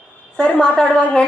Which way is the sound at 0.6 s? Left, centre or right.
Centre.